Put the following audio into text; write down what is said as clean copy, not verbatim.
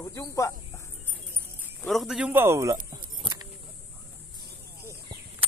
Aku jumpa. Baru aku jumpa pula.